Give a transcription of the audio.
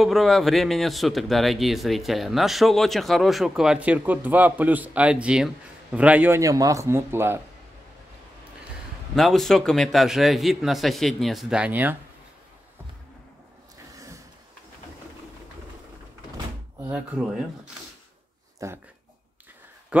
Доброго времени суток, дорогие зрители. Нашел очень хорошую квартирку 2+1 в районе Махмутлар. На высоком этаже, вид на соседнее здание. Закроем. Так.